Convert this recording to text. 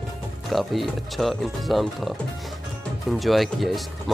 काफ़ी अच्छा इंतज़ाम था, इंजॉय किया इस।